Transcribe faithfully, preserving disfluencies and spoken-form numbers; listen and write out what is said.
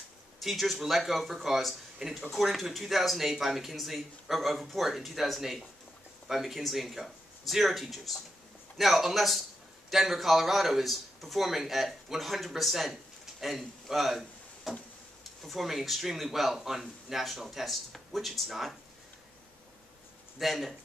Teachers were let go for cause, and according to a two thousand eight by McKinsey, or a report in two thousand eight by McKinsey and Co. Zero teachers. Now, unless Denver, Colorado is performing at one hundred percent and uh, performing extremely well on national tests, which it's not, then